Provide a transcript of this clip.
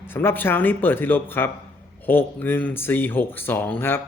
สำหรับเช้านี้เปิดที่ลบครับ 61462 ครับ